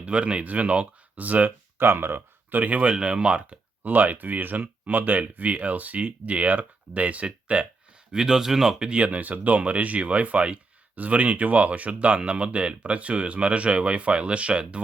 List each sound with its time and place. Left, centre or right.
0.0 s speech: right
1.8 s speech: right
8.1 s speech: centre
8.9 s speech: right